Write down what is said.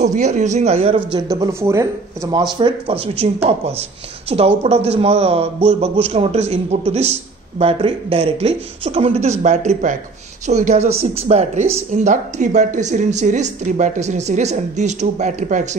So we are using IRF Z44N as a MOSFET for switching purpose. So the output of this buck boost converter is input to this battery directly. So coming to this battery pack, so it has a 6 batteries. In that 3 batteries are in series, 3 batteries are in series, and these 2 battery packs.